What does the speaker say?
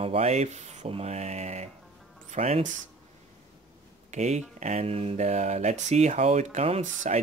Wife, for my friends. Okay, and let's see how it comes. I